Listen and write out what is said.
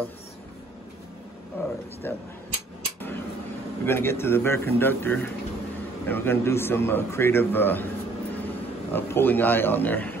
All right, stand by. We're gonna get to the bare conductor and we're gonna do some creative pulling eye on there.